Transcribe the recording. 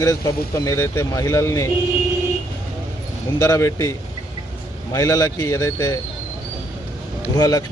కాంగ్రెస్ ప్రభుత్వం ఏదైతే మహిళల్ని ముందర పెట్టి మహిళలకి ఏదైతే గృహలక్ష్మి.